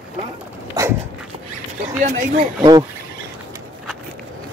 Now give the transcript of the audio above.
Ha? Yan, aigo. Oh.